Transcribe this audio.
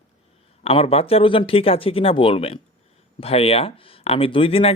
আমার বাচ্চার ওজন ঠিক আছে কিনা বলবেন। ভাইয়া, আমি 2 দিন আগে।